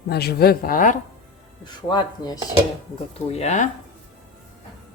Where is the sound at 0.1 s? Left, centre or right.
Left.